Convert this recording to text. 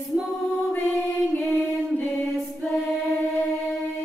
Moving in this place.